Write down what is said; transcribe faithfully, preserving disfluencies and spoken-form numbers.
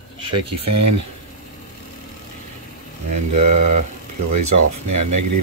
Shaky fan, and uh, peel these off. Now negative.